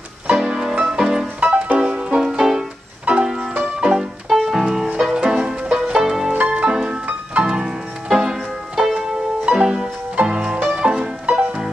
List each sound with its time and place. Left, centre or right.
0.3 s music: centre
1.2 s music: right